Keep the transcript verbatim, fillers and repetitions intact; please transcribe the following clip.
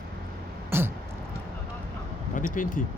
Body painting.